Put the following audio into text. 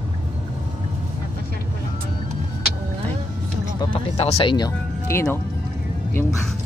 Napasyal ko lang kayo. Ay, papakita ko sa inyo. Tingin, oh. Yung